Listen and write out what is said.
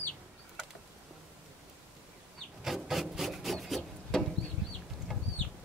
(no speech)